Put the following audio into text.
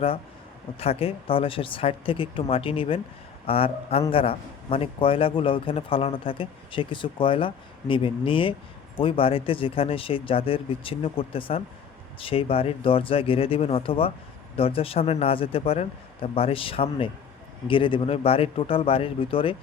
থাকে তাহলে সে সাইড থেকে একটু মাটি নেবেন, আর আঙ্গারা মানে কয়লাগুলো ওইখানে ফালানো থাকে সে কিছু কয়লা নেবেন, নিয়ে ওই বাড়িতে যেখানে সেই যাদের বিচ্ছিন্ন করতে চান সেই বাড়ির দরজায় গেড়ে দেবেন, অথবা দরজার সামনে না যেতে পারেন তা বাড়ির সামনে গেড়ে দেবেন। ওই বাড়ির টোটাল বাড়ির ভিতরে।